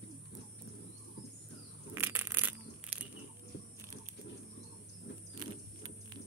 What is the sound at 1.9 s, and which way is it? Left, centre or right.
Crushing, centre.